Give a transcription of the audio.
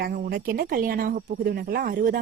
உனக்கு என்ன கல்யாணம் ஆக போகுது, உனக்கெல்லாம் 60